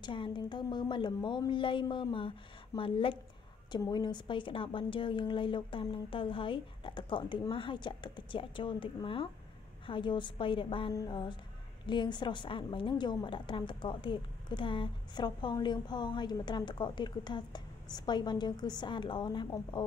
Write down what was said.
ចានចឹងទៅមើលមកល្មមលៃមើលមកលិចជាមួយនឹងស្ពៃក្តោបរបស់យើងយើងលៃលោកតាមហ្នឹងទៅហើយដាក់ទឹកកកបន្តិចមកហើយចាក់ទឹកត្រជាក់ចូលបន្តិចមកហើយយកស្ពៃដែលបានលាងស្រស់ស្អាតមិញហ្នឹងយកមកដាក់ត្រាំទឹកកកទៀតគឺថាស្រស់ផងលាងផងហើយយកមកត្រាំទឹកកកទៀតគឺថាស្ពៃរបស់យើងគឺស្អាតល្អណាស់បងប្អូន។